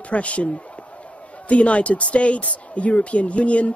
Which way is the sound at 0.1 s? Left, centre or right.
Left.